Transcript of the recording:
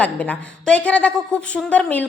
লাগবে না। তো এখানে দেখো খুব সুন্দর মিল।